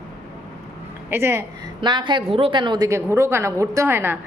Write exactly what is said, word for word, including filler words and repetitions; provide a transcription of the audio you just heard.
এই যে না খায় ঘুরো কেন ওদিকে, ঘুরো কেন, ঘুরতে হয় না।